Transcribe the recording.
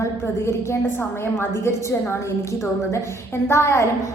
പ്രതികരിക്കേണ്ട സമയം അധികരിച്ചു എന്നാണ് എനിക്ക് തോന്നുന്നത്. എന്തായാലും.